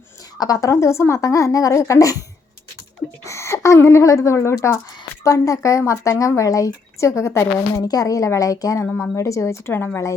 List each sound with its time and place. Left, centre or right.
0.3 s a woman's voice: left
3.2 s a woman's voice: left
7.8 s a woman's voice: left
8.8 s a woman's voice: left
9.2 s a woman's voice: left